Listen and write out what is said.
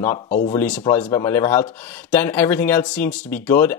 Not overly surprised about my liver health. Then everything else seems to be good.